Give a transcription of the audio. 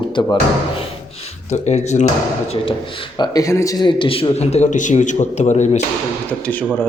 উঠতে পারবে। তো এর জন্য হচ্ছে এটা। আর এখানে হচ্ছে যে টিস্যু, এখান থেকেও টিস্যু ইউজ করতে পারবে। এই মেশিনটার ভিতর টিস্যু করা।